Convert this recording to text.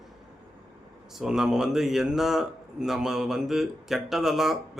So நம்ம வந்து என்ன, நம்ம வந்து கெட்டதெல்லாம்.